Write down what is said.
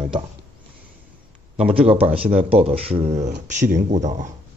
大。那么这个板现在报的是 P0故障啊。